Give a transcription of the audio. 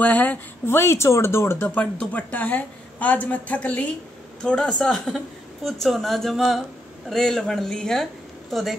है, वही चोड़ दौड़ दुपट्टा है। आज मैं थक ली थोड़ा सा, पूछो ना, जमा रेल बन ली है। तो देख।